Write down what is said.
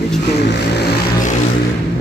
22.